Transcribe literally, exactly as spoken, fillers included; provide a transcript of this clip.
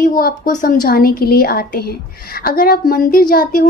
वो आपको समझाने के लिए आते हैं। अगर आप मंदिर जाते हो।